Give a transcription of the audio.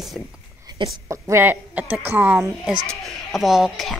It's right at the calmest of all cats.